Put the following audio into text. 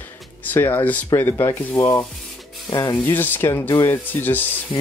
So yeah, I just spray the back as well, and you just can do it. You just